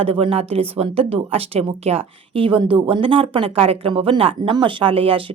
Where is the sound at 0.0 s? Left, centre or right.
Centre.